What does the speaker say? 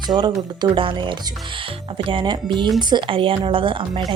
ചോറ് കൊടുത്തു വിടാമെന്ന് വിചാരിച്ചു. അപ്പോൾ ഞാൻ ബീൻസ് അരിയാനുള്ളത് അമ്മയുടെ.